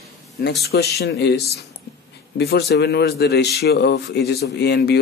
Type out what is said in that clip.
Next question is, before 7 years the ratio of ages of A and B